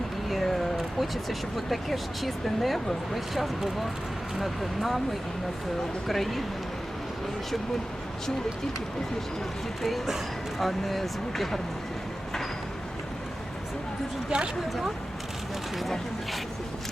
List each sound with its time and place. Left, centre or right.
0.3 s a sound: centre
0.8 s speech: centre
6.1 s speech: centre
10.6 s speech: centre
14.3 s speech: right
15.8 s speech: centre